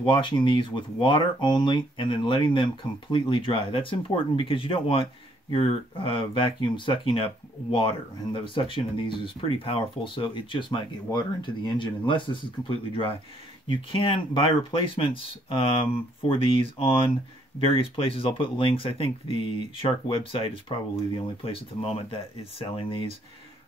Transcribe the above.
Washing these with water only and then letting them completely dry. That's important because you don't want your vacuum sucking up water, and the suction in these is pretty powerful, so it just might get water into the engine unless this is completely dry. You can buy replacements for these on various places. I'll put links. I think the Shark website is probably the only place at the moment that is selling these.